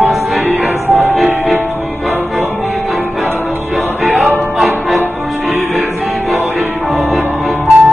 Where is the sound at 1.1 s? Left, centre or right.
Centre.